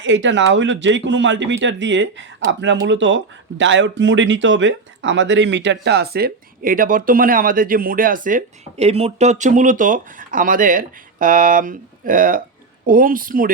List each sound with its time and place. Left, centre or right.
0.0 s speech: right